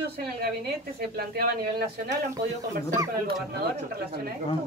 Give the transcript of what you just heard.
En el gabinete se planteaba a nivel nacional, ¿han podido conversar con el gobernador en relación a esto?